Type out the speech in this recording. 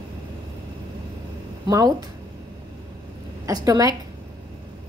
Mouth, stomach.